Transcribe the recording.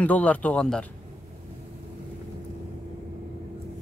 Доллар, туугандар.